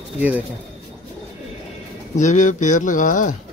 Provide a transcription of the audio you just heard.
ये देखें, ये भी पेयर लगा है।